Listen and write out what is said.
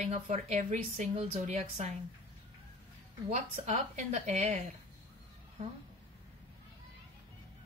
Up for every single zodiac sign. What's up in the air? Huh?